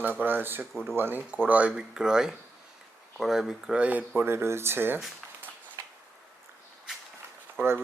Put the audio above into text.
করা হয়েছে কুরবানি, ক্রয় বিক্রয়, ক্রয় বিক্রয়। এরপরে রয়েছে ক্রয়।